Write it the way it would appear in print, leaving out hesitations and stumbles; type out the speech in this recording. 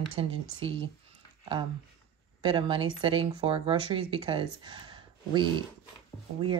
Contingency bit of money sitting for groceries because we